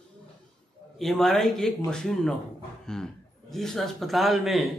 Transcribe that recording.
MRI की एक machine न हो, जिस अस्पताल में।